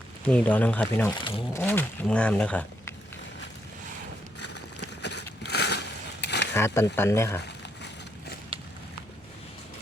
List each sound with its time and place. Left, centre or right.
0.3 s speech: centre
4.4 s run: left
5.0 s a sound: left
6.2 s mechanisms: left
6.5 s speech: centre